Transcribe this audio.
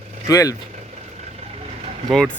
12 boats.